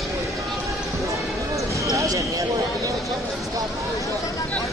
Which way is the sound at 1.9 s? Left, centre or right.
Right.